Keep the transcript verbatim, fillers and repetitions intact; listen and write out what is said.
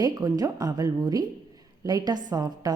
கொஞ்சம் அவல் ஊறி லைட்டாக சாஃப்டாக.